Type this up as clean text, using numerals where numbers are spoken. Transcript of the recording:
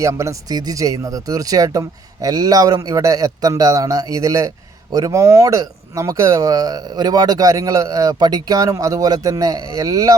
അമ്പലം സ്ഥിതി ചെയ്യുന്നത്. തീർച്ചയായിട്ടും എല്ലാവരും ഇവിടെ എത്തേണ്ടതാണ്. ഇതിൽ ഒരുപാട് നമുക്ക് ഒരുപാട് കാര്യങ്ങൾ പഠിക്കാനും അതുപോലെ തന്നെ എല്ലാ.